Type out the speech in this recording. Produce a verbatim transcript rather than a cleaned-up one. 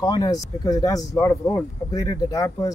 Corners because it has a lot of roll. Upgraded the dampers.